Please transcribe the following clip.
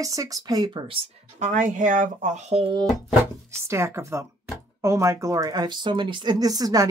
Six papers. I have a whole stack of them. Oh my glory, I have so many, and this is not